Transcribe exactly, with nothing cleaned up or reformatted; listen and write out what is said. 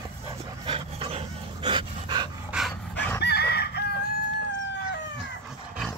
(no speech)